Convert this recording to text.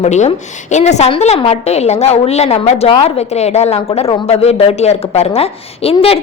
முடியும். இந்த சந்தில் மட்டும் இல்லைங்க, உள்ள நம்ம ஜார் வைக்கிற இடம்லாம் கூட ரொம்பவே டர்ட்டியாக இருக்குது பாருங்க. இந்த.